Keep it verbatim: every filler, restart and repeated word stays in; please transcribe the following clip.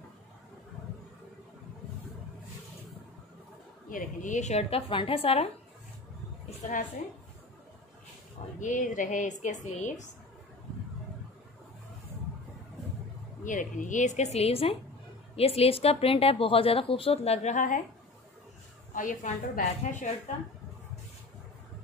ये देखें जी, ये शर्ट का फ्रंट है सारा इस तरह से, और ये रहे इसके स्लीव्स। ये देखें जी, ये इसके स्लीव्स हैं। ये स्लीव्स का प्रिंट है, बहुत ज़्यादा खूबसूरत लग रहा है। और ये फ्रंट और बैक है शर्ट का।